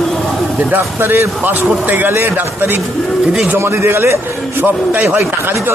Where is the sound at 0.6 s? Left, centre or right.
Right.